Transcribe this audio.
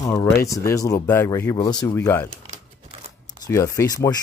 All right, so there's a little bag right here, but let's see what we got. So we got face moisturizer.